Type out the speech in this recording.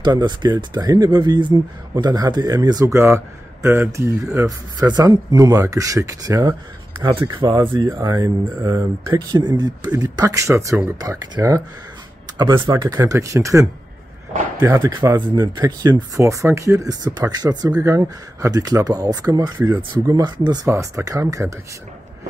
Dann das Geld dahin überwiesen und dann hatte er mir sogar die Versandnummer geschickt, ja. Hatte quasi ein Päckchen in die Packstation gepackt, ja. Aber es war gar kein Päckchen drin. Der hatte quasi ein Päckchen vorfrankiert, ist zur Packstation gegangen, hat die Klappe aufgemacht, wieder zugemacht und das war's. Da kam kein Päckchen.